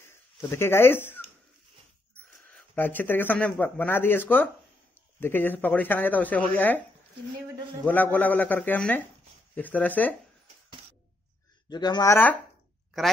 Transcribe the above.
तो देखिए गाइस, अच्छे तरीके से हमने बना दिया इसको। देखिए जैसे पकौड़ी छाना जाता है वैसे हो गया है। गोला गोला गोला करके हमने इस तरह से, जो कि हमारा।